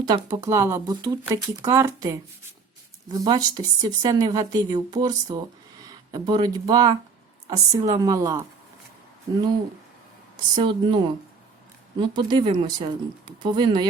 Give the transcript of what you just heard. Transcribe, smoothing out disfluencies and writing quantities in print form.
Так поклала? Бо тут такі карти. Ви бачите, все в негативі: упорство, боротьба, а сила мала. Ну, все одно. Ну, подивимося, повинно.